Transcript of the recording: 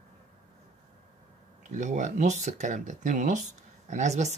اللي هو نص الكلام ده 2.5. أنا عايز بس.